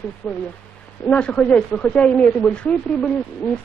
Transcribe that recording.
Условиях. Наше хозяйство, хотя имеет и большие прибыли, не